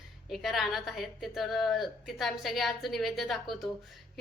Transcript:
एका रानात आहेत ते, तर तिथं आम्ही सगळे आज नैवेद्य दाखवतो.